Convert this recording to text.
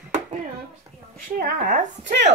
Yeah. She has. Two.